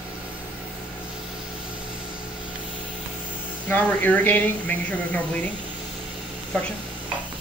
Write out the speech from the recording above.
Now we're irrigating, making sure there's no bleeding. Suction.